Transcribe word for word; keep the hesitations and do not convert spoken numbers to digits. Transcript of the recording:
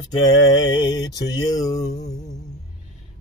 Birthday to you.